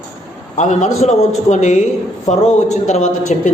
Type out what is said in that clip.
ఆమె మనసులో ఉంచుకొని ఫరో వచ్చిన తర్వాత చెప్పింది.